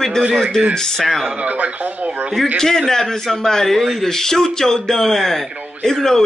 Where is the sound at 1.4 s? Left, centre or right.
Right.